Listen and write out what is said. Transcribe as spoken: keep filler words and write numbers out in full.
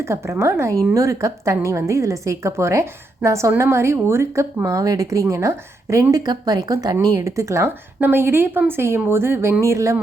அதுக்கப்புறமா நான் இன்னொரு கப் தண்ணி வந்து இதில் சேர்க்க போகிறேன். நான் சொன்ன மாதிரி ஒரு கப் மாவு எடுக்கிறீங்கன்னா ரெண்டு கப் வரைக்கும் தண்ணி எடுத்துக்கலாம். நம்ம இடியப்பம் செய்யும்போது வெந்நீரில்.